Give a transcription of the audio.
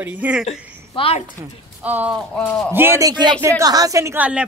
पार्थ। ये देखिए अपने कहाँ से निकालना है।